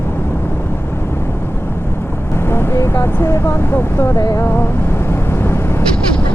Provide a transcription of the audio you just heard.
여기가 7번 국도래요.